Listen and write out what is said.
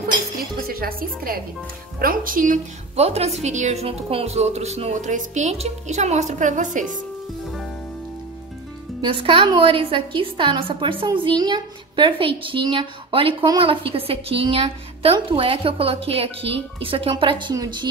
For inscrito, você já se inscreve. Prontinho, vou transferir junto com os outros no outro recipiente e já mostro pra vocês. Meus amores, aqui está a nossa porçãozinha perfeitinha. Olha como ela fica sequinha. Tanto é que eu coloquei aqui, isso aqui é um pratinho de